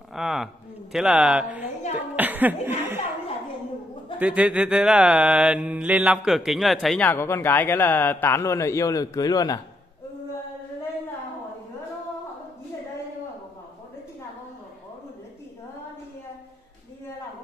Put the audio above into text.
À, thế là Lấy nhau mấy tháng sau mới trả tiền đủ. Thế là lên lắp cửa kính là thấy nhà có con gái cái là tán luôn rồi, yêu rồi cưới luôn à? Ừ, lên là hỏi đứa nó học lớp 9 ở đây, nhưng mà bảo có đứa chị nào không, bảo có một đứa chị nó đi làm.